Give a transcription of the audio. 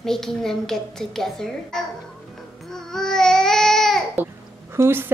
Making them get together. Who